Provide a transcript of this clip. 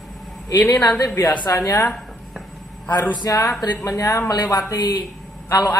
Ini nanti biasanya harusnya treatmentnya melewati, kalau